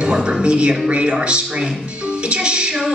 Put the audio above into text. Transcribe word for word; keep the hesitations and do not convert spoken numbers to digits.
Corporate media radar screen. It just shows.